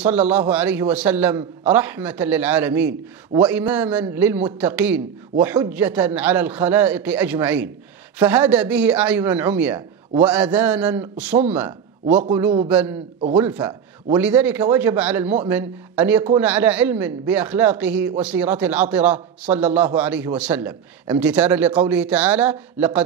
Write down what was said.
صلى الله عليه وسلم رحمة للعالمين وإماما للمتقين وحجة على الخلائق أجمعين، فهدى به أعينا عميا وأذانا صما وقلوبا غلفا. ولذلك وجب على المؤمن أن يكون على علم بأخلاقه وسيرته العطرة صلى الله عليه وسلم، امتثالا لقوله تعالى: لقد